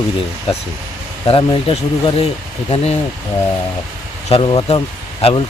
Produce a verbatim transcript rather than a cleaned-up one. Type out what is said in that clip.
কবিরের কাছে। তারা মেলটা শুরু করে এখানে আহ, সর্বপ্রথম আবুল।